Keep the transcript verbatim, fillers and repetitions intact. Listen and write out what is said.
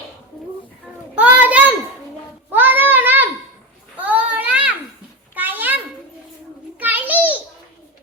போதம், போதவனம், ஓலம், கயம், களி.